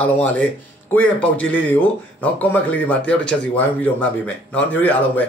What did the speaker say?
အားလုံးကလည်းကိုယ့်ရဲ့ပေါက်ကြီးလေးတွေကိုနော် comment ကလေးတွေမှာတယောက်တစ်ချက်စီဝိုင်းပြီးတော့မှတ်ပေးမယ်နော်မျိုးတွေအားလုံးပဲ။